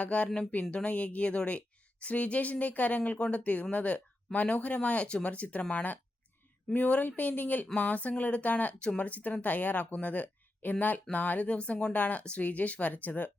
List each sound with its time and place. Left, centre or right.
0.0 s speech: left